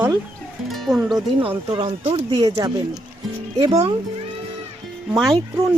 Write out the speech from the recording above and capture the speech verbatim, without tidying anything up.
পনেরো দিন অন্তর অন্তর দিয়ে যাবেন এবং মাইক্রো।